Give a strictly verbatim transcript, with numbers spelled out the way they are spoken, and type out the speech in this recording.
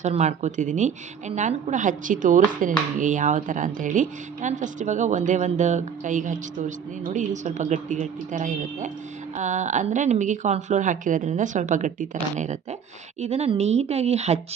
ಮಾಡ್ಕೋತಿದ್ದೀನಿ. And ನಾನು ಕೂಡ ಹಚ್ಚಿ ತೋರಿಸ್ತೇನೆ ನಿಮಗೆ ಯಾವ ಥರ ಅಂತ ಹೇಳಿ. ನಾನು ಫಸ್ಟ್ ಇವಾಗ ಒಂದೇ ಒಂದು ಕೈಗೆ ಹಚ್ಚಿ ತೋರಿಸ್ತೀನಿ ನೋಡಿ. ಇದು ಸ್ವಲ್ಪ ಗಟ್ಟಿ ಗಟ್ಟಿ ಥರ ಇರುತ್ತೆ, ಅಂದರೆ ನಿಮಗೆ ಕಾರ್ನ್ಫ್ಲೋರ್ ಹಾಕಿರೋದ್ರಿಂದ ಸ್ವಲ್ಪ ಗಟ್ಟಿ ಥರನೇ ಇರುತ್ತೆ. ಇದನ್ನು ನೀಟಾಗಿ ಹಚ್ಚಿ.